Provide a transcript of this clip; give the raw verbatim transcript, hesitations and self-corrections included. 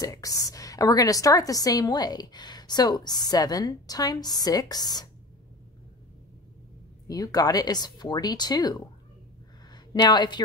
Six. And we're gonna start the same way. So seven times six, you got it, is forty-two. Now, if you're